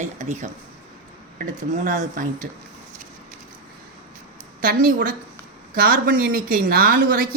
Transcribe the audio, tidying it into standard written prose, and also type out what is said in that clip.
அதிகம். அடுத்து மூணாவது பாயிண்ட்டு, தண்ணி கூட கார்பன் எண்ணிக்கை 4 வரைக்கும்.